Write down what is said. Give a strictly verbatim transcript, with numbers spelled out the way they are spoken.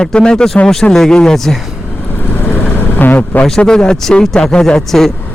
একটা না একটা সমস্যা লেগেই আছে। আর পয়সা তো যাচ্ছেই, টাকা যাচ্ছে।